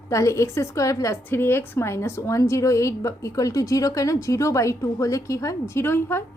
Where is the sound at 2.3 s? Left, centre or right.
Left.